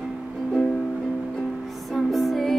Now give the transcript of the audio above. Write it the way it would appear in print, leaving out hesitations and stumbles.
Some say.